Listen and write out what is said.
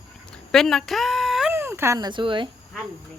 เป็นนักคันคันน่ะช่วย พันเลย